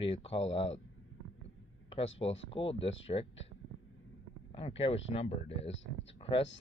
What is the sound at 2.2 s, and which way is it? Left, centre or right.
Speech, centre.